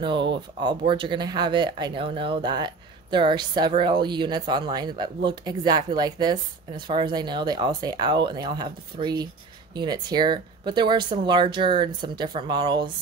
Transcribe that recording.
Know if Allboards are going to have it. I know that there are several units online that look exactly like this. And as far as I know, they all say out and they all have the 3 units here. But there were some larger and some different models.